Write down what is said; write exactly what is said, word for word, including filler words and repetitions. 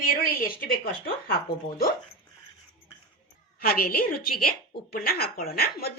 ಈರುಳ್ಳಿ ಇಲ್ಲಿ ಎಷ್ಟು ಬೇಕೋ ಅಷ್ಟು ಹಾಕೋಬಹುದು. ಹಾಗೆ ಇಲ್ಲಿ ರುಚಿಗೆ ಉಪ್ಪನ್ನ ಹಾಕೊಳ್ಳೋಣ. ಮೊದಲು.